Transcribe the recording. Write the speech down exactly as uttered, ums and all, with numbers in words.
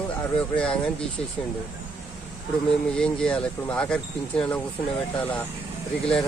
అరవై ఒకటి కాగానే తీసేసిండు. ఇప్పుడు మేము ఏం చేయాలి? ఇప్పుడు మా ఆఖరికి పింఛన్ కూర్చుండ పెట్టాలా రెగ్యులర్?